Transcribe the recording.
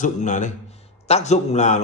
Dụng là đây, tác dụng là.